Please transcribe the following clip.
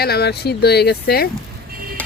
আমার সিদ্ধ হয়ে গেছে।